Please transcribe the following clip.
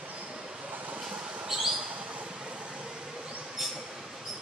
(no speech)